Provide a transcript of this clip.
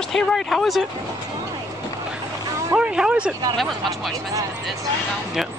Hey, right, how is it? Lori, how is it? That was much more expensive than this, you know? Yeah.